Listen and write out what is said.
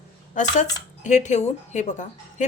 असंच हे ठेवून हे बघा, हे.